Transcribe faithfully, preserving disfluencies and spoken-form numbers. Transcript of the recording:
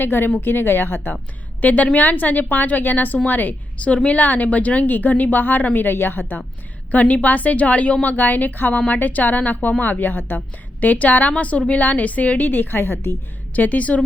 ઘરે મૂકીને ગયા હતા. તે દરમિયાન સાંજે પાંચ વાગ્યાના સુમારે સુરમીલા અને બજરંગી ઘરની બહાર રમી રહ્યા હતા. ઘરની પાસે જાળીઓમાં ગાયને ખાવા માટે ચારા નાખવામાં આવ્યા હતા. તે ચારામાં સુરમીલાને શેરડી દેખાઈ હતી, જેથી સુર